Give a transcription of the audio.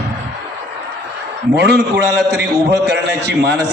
म्हणून कुणाला तरी उभं करण्याची मानसिक.